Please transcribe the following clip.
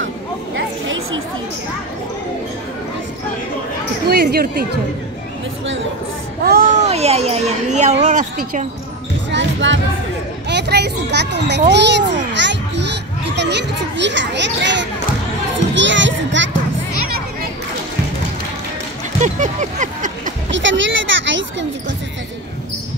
That's Casey's teacher. Who is your teacher? Miss Willis. Oh, yeah. Y Aurora's teacher? Miss Robinson. Ella trae su gato, un Oh. Y también su hija. Ella trae su hija y su gato. Y también le da ice cream y cosas así.